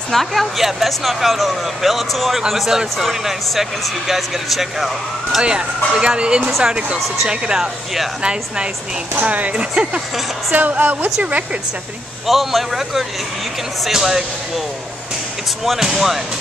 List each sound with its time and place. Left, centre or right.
0.1 s speech: centre
5.4 s speech: right
10.5 s a woman's voice: right
12.3 s speech: centre
15.6 s speech: centre